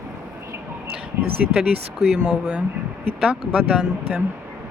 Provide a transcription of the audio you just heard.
З італійської мови. І так, badante.